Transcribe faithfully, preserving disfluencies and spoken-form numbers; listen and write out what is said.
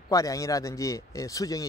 과량이라든지 수정이.